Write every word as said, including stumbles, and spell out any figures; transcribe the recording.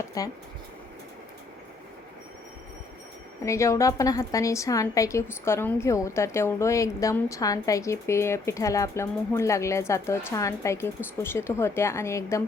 शकता. आणि जेवढं आपण हाताने छानपैकी कुस्करून घेऊ तर तेवढं एकदम छानपैकी पि पिठाला आपलं मोहून लागलं जातं, छानपैकी खुसखुशीत होत्या आणि एकदम.